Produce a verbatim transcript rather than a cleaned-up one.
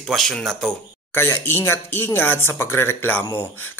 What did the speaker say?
Sitwasyon na to. Kaya ingat-ingat sa pagrereklamo.